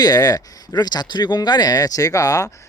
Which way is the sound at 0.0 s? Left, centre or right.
Left.